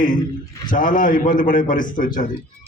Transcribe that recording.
చాలా ఇబ్బంది పడే పరిస్థితి వచ్చేది.